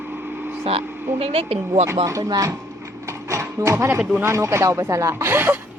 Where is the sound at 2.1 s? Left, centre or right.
Right.